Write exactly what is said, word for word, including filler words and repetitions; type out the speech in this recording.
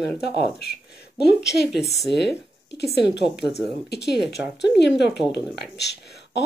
Da A'dır. Bunun çevresi ikisini topladığım iki ile çarptığım yirmi dört olduğunu vermiş.